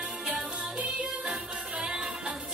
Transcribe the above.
영원히 유만 볼 거야.